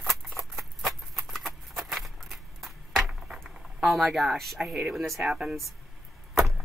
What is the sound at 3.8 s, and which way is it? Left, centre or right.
Speech, centre.